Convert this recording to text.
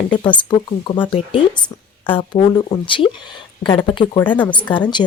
అంటే పసుపు కుంకుమ పెట్టి పూలు ఉంచి గడపకి కూడా నమస్కారం.